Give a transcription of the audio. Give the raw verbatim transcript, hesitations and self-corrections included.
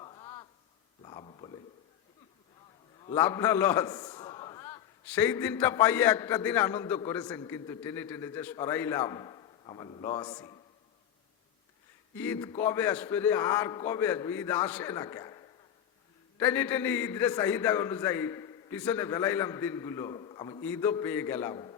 লাভ বলে। লাভ না লস? সেই দিনটা পাইয়ে একটা দিন আনন্দ করেছেন, কিন্তু টেনে টেনে যে সরাইলাম, আমার লসই। ঈদ কবে আসবে রে, আর কবে আসবে, ঈদ আসে না কেন? টেনে টেনে ঈদ রে চাহিদা অনুযায়ী পিছনে ফেলাইলাম দিনগুলো, আমি ঈদও পেয়ে গেলাম।